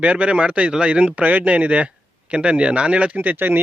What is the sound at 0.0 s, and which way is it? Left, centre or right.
Speech, centre.